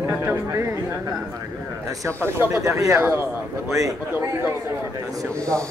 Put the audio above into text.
Attention, pas tomber derrière. Oui. Attention.